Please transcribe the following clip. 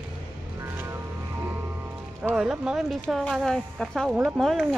Rồi lớp mới em đi sơ qua thôi, cặp sau cũng lớp mới luôn nha.